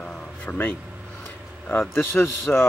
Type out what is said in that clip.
for me. This is